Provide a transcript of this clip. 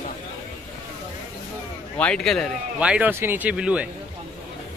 White colour है, white और उसके नीचे ब्लू है।